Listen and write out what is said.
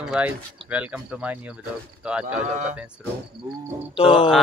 Guys, welcome to my new vlog. तो आज का व्लॉग करते हैं शुरू। तो।